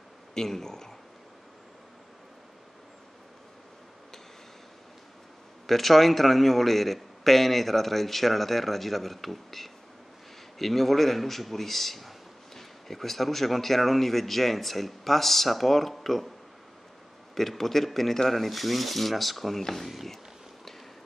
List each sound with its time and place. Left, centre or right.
0.3 s speech: centre
5.7 s a man's voice: centre
17.4 s a man's voice: centre